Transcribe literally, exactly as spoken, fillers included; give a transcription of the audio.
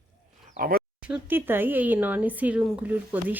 আমার সত্যি তাই, এই নন এসি রুমগুলোর পজিশন।